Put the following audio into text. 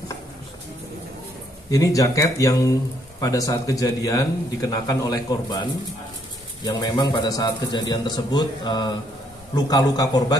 Ini jaket yang pada saat kejadian dikenakan oleh korban, yang memang pada saat kejadian tersebut luka-luka korban.